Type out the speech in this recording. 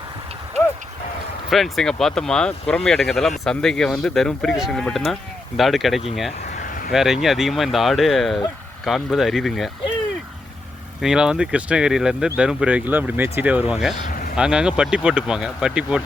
Friends, இங்கே பார்த்தோமா குரம்பை ஆடுங்கிறதெல்லாம் சந்தைக்கு வந்து தருமபுரி கிருஷ்ணகிரி மட்டும்தான் இந்த ஆடு கிடைக்குங்க. வேறு எங்கேயும் அதிகமாக இந்த ஆடு காண்பது அரிதுங்க. நீங்களாம் வந்து கிருஷ்ணகிரியிலேருந்து தருமபுரி வரைக்கும் அப்படி மேய்ச்சிட்டே வருவாங்க. அங்கங்கே பட்டி போட்டுப்பாங்க. பட்டி போட்டு.